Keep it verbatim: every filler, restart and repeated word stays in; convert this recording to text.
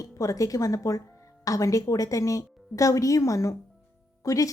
പുറത്തേക്ക് വന്നപ്പോൾ അവന്റെ കൂടെ തന്നെ ഗൗരിയും വന്നു. കുര്യച്ചൻ.